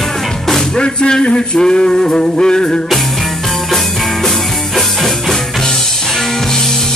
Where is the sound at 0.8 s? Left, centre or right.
Left.